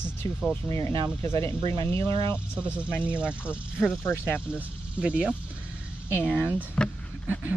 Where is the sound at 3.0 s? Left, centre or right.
Right.